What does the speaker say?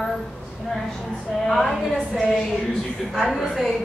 Interaction say? I'm gonna say Jews you can I'm gonna say.